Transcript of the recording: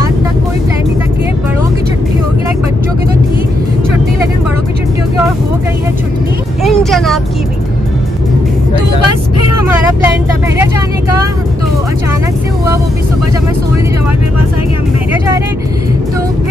आज तक कोई प्लान नहीं था कि बड़ों की छुट्टी होगी, लाइक बच्चों की तो थी छुट्टी लेकिन बड़ों की छुट्टी होगी और हो गई है छुट्टी इन जनाब की भी। तो बस फिर हमारा प्लान था बहरिया जाने का, तो अचानक से हुआ, वो भी सुबह जब मैं सो रही थी, जवाब मेरे पास आया कि हम बहरिया जा रहे हैं, तो।